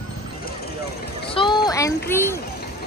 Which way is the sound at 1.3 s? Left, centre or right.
Centre.